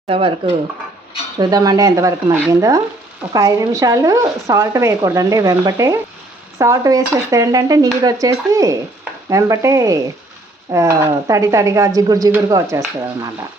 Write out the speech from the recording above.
వరకు చూద్దామండి ఎంతవరకు మగ్గిందో. ఒక 5 నిమిషాలు సాల్ట్ వేయకూడదండి. వెంబటే సాల్ట్ వేసేస్తే ఏంటంటే నీరు వచ్చేసి వెంబటే తడి తడిగా జిగురు జిగురుగా వచ్చేస్తుంది అనమాట.